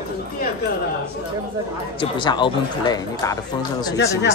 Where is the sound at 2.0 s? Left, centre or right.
Centre.